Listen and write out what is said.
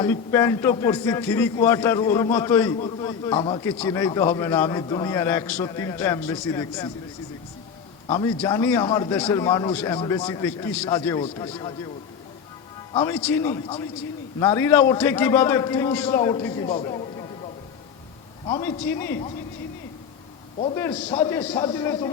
আমি প্যান্টও পরছি three quarter ওর মতোই, আমাকে চিনাইতে হবে না। আমি দুনিয়ার 103টা এমবেসি দেখছি, আমি জানি আমার দেশের মানুষ এমবেসিতে কি সাজে ওঠে। আমি চিনি নারীরা ওঠে কিভাবে, পুরুষরা ওঠে কিভাবে, আমি চিনি। ওদের সাজে সাজলে।